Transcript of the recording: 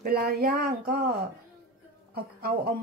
เวลาย่างก็ เอา